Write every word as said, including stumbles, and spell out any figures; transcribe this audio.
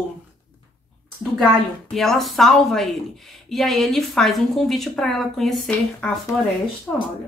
do galho e ela salva ele. E aí ele faz um convite para ela conhecer a floresta, olha.